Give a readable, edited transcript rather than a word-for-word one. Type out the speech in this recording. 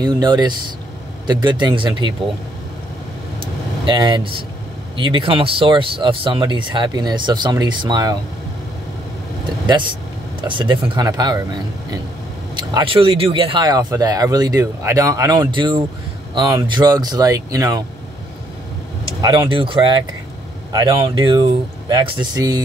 You notice the good things in people, and you become a source of somebody's happiness, of somebody's smile. That's a different kind of power, man. And I truly do get high off of that. I really do. I don't do drugs like, I don't do crack. I don't do ecstasy.